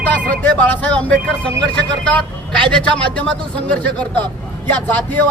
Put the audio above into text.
श्रद्धेय बाळासाहेब आंबेडकर संघर्ष करतात, कायद्याच्या माध्यमातून संघर्ष करतात. या जातीय.